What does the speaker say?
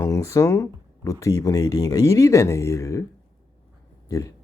0승 루트 2분의 1이니까 1이 되네. 1. 1.